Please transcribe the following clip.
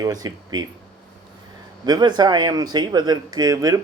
யோசிப்பீர். விவசாயம் செய்வதற்கு.